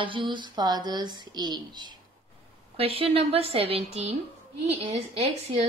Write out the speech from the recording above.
Raju's father's age. Question number 17. He is X years.